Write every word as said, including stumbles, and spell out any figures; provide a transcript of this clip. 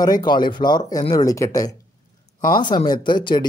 Cauliflower എന്ന് വിളിക്കട്ടെ. ആ സമയത്ത് ചെടി.